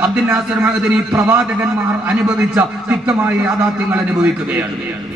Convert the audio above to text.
അബ്ദുൽ നാസർ മഅദനി പ്രവാചകന്മാർ അനുഭവിച്ച തിക്തമായ യാഥാർത്ഥ്യങ്ങൾ അനുഭവിക്കുകയാണ്.